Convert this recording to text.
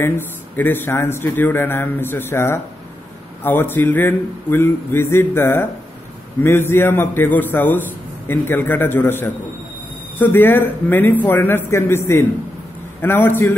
Friends, it is Shah Institute and I am Mr. Shah. Our children will visit the Museum of Tagore's House in Calcutta, Jorasanko. So there many foreigners can be seen, and our children.